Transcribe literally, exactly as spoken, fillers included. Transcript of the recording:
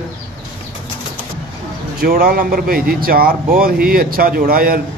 जोड़ा नंबर भाई जी चार, बहुत ही अच्छा जोड़ा यार।